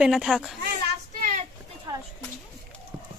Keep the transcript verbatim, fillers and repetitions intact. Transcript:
না থাক। হ্যাঁ, লাস্টে।